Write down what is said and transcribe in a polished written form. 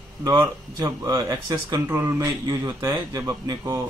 Door जब access control में use होता है, जब अपने को।